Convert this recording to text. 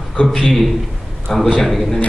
급히 간 것이 아니겠느냐.